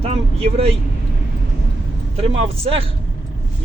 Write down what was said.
Там єврей тримав цех.